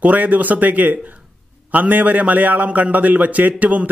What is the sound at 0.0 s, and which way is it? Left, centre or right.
A man's voice, right.